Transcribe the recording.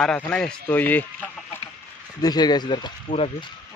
आ रहा था ना गाइस, तो ये देखिए गाइस इधर का पूरा व्यू।